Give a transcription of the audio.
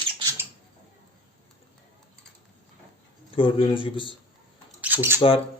Gördüğünüz gibi kuşlar.